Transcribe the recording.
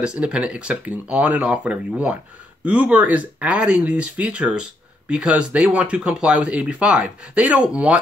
Is independent except getting on and off whenever you want. Uber is adding these features because they want to comply with AB5. They don't want